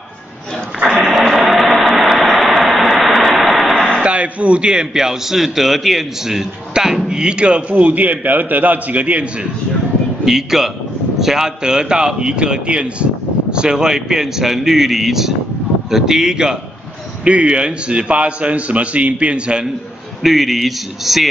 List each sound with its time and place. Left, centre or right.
0.8 s a sound: centre
2.0 s vehicle: centre
4.0 s a man's voice: right
7.7 s a man's voice: right
10.2 s a man's voice: centre
20.2 s speech: centre